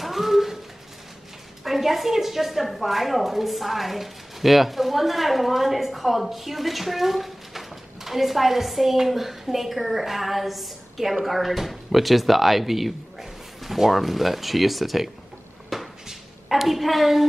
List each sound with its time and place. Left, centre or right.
0.0 s dog: centre
1.6 s a woman's voice: centre
15.7 s cupboard open or close: centre
16.1 s a sound: centre